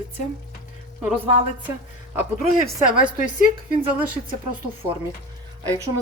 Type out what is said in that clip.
Ну, розвалиться. А по-друге, весь той сік, він залишиться просто в формі. А якщо ми